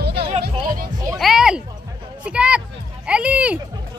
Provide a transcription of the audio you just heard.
El! Sikat! Eli!